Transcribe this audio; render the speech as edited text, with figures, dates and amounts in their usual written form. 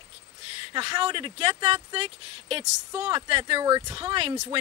Now, how did it get that thick? It's thought that there were times when